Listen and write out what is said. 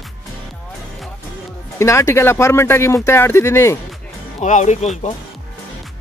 ಇನ್ನು ಆಟಕ್ಕೆಲ್ಲ ಪರ್ಮನೆಂಟ್ ಆಗಿ ಮುಕ್ತಾಯ ಆಡ್ತಿದ್ದೀನಿ.